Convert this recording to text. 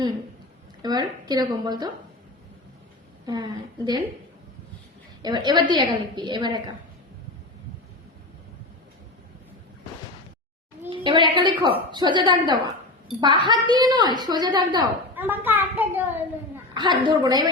এবার কিরকম বলতো? হ্যাঁ, দেন এবার এবার তুই একা লিখবি, এবার একা, এবার একা লিখো, সোজা দাগ দেওয়া, বা হাত দিয়ে নয়, সোজা দাগ দাও। আমাকে হাতে ধরবে না। হাত ধরবো না এবার।